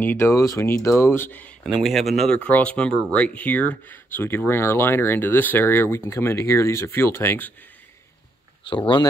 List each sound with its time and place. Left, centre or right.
0.0 s speech: centre
8.6 s speech: left